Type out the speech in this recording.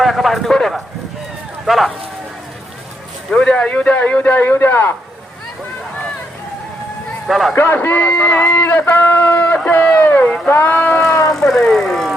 एका बाहेर निघू नका. चला, येऊ द्या, येऊ द्या, येऊ द्या, येऊ द्या. चला. काशी चांगले.